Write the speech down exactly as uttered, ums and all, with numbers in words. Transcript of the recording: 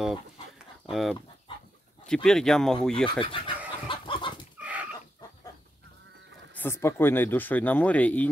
Теперь я могу ехать со спокойной душой на море и